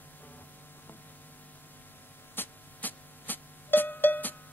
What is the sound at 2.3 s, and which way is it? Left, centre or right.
Music, left.